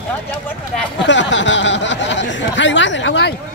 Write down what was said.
Hay quá thầy Lộc ơi.